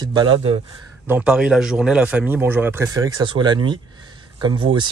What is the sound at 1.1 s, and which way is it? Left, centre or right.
A man's voice, centre.